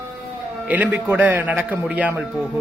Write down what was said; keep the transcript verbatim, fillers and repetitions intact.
எலும்பிக்கூட நடக்க முடியாமல் போகும்.